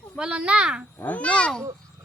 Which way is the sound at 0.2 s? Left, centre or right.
Centre.